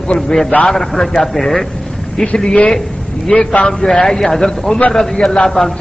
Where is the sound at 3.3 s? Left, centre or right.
Left.